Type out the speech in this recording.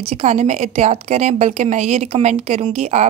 खाने में एहतियात करें, बल्कि मैं ये रिकमेंड करूँगी आप।